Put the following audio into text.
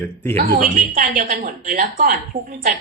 ที่เห็นอยู่ตอน วิธี นี้ การเดียวกันหมดเลยแล้วก่อนหุ้นจะ